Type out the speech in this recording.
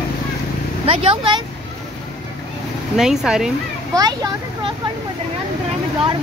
मैं जाऊंगा। नहीं सारिम भाई यहाँ से क्रॉस कर लूंगा, दरमियान मैं जा रहा हूँ।